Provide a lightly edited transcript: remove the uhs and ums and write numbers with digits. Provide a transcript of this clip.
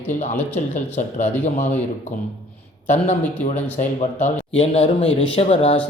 அலைச்சல்கள் சற்று அதிகமாக இருக்கும். தன்னம்பிக்கையுடன் செயல்பட்டால் என் அருமை ரிஷப ராசி.